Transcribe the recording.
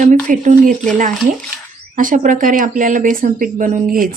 मी फेटून घेतलेलं आहे. अशा प्रकारे आपल्याला बेसन पीठ बनवून घ्यायचं.